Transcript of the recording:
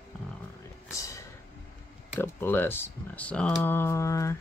Alright. Couple SMSR.